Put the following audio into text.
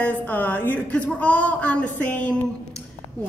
Because we're all on the same.